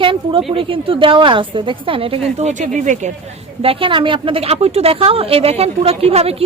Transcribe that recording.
পুরোপুরি কিন্তু দেওয়া আছে, দেখছেন? এটা কিন্তু হচ্ছে বিবেকের। দেখেন আমি আপনাদের আপু একটু দেখাও, এই দেখেন পুরো কিভাবে কি।